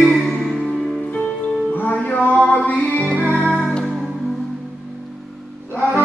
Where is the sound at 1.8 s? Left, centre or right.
Left.